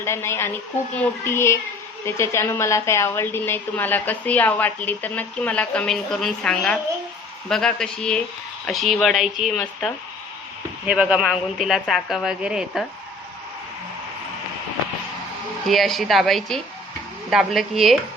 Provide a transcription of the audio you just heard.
नाही आणि खूप मोठी आहे, त्याच्याच्यानं मला काही आवडली नाही. तुम्हाला कशी वाटली तर नक्की मला कमेंट करून सांगा. बघा कशी आहे, अशी वडायची मस्त. हे बघा, मागून तिला चाका वगैरे येतं. ही अशी दाबायची, दाबलं की हे.